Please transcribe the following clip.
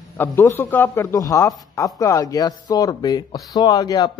अब 200 का आप कर दो हाफ, आपका आ गया 100 रुपये और 100 आ गया आपका।